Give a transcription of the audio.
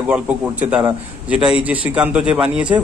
গল্প করছে তারা, যেটা এই যে শ্রীকান্ত যে বানিয়েছে।